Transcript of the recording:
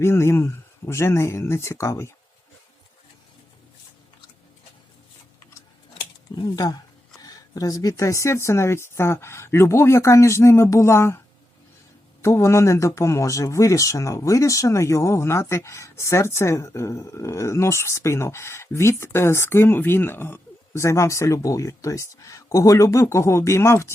Він їм вже не цікавий. Ну, да. Розбите серце, навіть та любов, яка між ними була, то воно не допоможе. Вирішено його гнати серце, нож в спину від з ким він займався любов'ю. Тобто, кого любив, кого обіймав,